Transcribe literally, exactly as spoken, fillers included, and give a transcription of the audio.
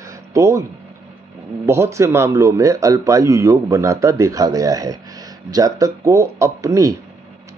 तो बहुत से मामलों में अल्पायु योग बनाता देखा गया है। जातक को अपनी